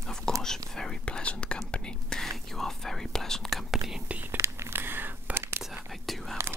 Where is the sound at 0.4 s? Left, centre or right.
Centre.